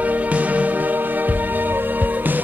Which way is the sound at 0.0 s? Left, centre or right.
Right.